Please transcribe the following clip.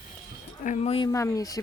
Mojej mamie się